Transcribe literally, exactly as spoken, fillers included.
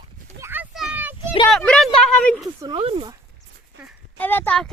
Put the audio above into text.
Biraz, biraz daha Hamit tutsun, olur mu? Evet.